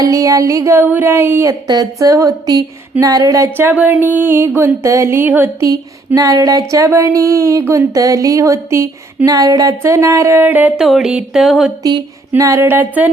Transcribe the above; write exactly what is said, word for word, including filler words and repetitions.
आली आली गौराई येतच होती, नारळाच्या बणी गुंतली होती, नारळाच्या बणी गुंतली होती, नारळाचं नारळ तोडीत होती, नारळाचं.